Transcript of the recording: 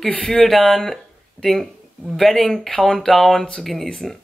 Gefühl dann, den Wedding Countdown zu genießen.